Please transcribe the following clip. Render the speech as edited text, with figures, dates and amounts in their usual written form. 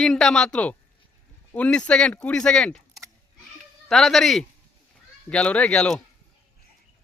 তিনটা মাত্র। 19 second, 20 second, তাড়াতাড়ি। গেল রে গেল।